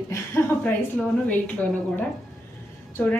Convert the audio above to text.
ప్రైస్లోను వెయిట్లోను కూడా. చూడండి.